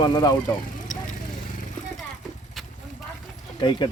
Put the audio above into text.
വന്നതാവട്ടോ. കഴിക്കട്ടെ.